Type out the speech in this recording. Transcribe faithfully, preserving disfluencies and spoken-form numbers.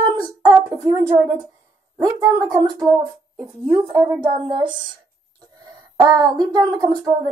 Thumbs up if you enjoyed it. Leave down in the comments below if, if you've ever done this. Uh, leave down in the comments below the